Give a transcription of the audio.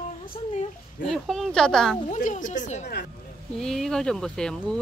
하셨네요. 이 홍자당. 언제 오셨어요? 이거 좀 보세요.